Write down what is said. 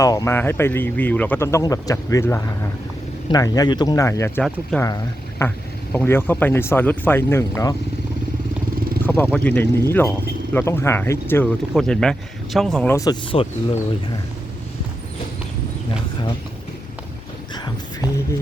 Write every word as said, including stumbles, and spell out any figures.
ต่อมาให้ไปรีวิว เราก็ต้องต้องแบบจัดเวลา ไหนอะอยู่ตรงไหนอะจ๊ะทุกจ๋าอ่ะตรงเลี้ยวเข้าไปในซอยรถไฟหนึ่งเนาะ เขาบอกว่าอยู่ในนี้หรอ เราต้องหาให้เจอทุกคนเห็นไหมช่องของเราสดๆเลยฮะ นะครับ คาเฟ่